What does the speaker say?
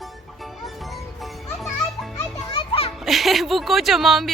Bu kocaman bir